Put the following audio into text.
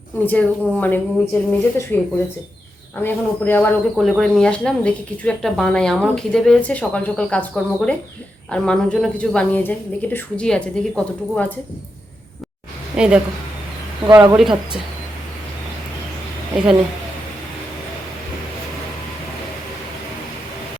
নিচের মানে নিচের মেঝেতে শুয়ে পড়েছে। আমি এখন উপরে আবার ওকে কোলে করে নিয়ে আসলাম, দেখি কিছু একটা বানাই। আমারও খিদে পেয়েছে সকাল সকাল কাজকর্ম করে, আর মানুষজনও কিছু বানিয়ে যায়। দেখি একটু সুজি আছে, দেখি কতটুকু আছে। এই দেখো গড়াগড়ি খাচ্ছে এখানে।